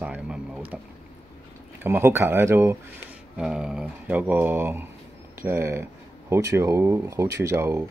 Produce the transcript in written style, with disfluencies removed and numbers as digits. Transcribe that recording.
咁啊唔係好得。咁啊 Hoka 咧都有個即係好處，好處就。